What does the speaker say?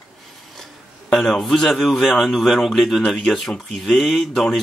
Alors, vous avez ouvert un nouvel onglet de navigation privée. Dans les